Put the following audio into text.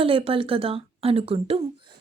లేపాలి కదా అనుకుంటూ.